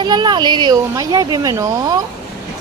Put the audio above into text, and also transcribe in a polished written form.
လှလှလေးတွေကိုမရိုက်ပေးမယ်နော်။